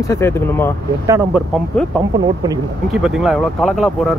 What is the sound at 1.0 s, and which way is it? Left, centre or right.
Speech, centre.